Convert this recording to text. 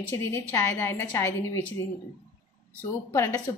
మిర్చి తిని చాయ్ తాగినా, చాయ్ తిని మిర్చి తిని సూపర్ అంటే సూపర్.